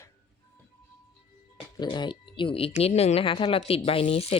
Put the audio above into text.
เหลืออยู่อีกนิดนึงนะคะ ถ้าเราติดใบนี้เสร็จ